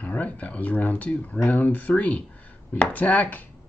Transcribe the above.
All right, that was round 2. Round 3, we attack.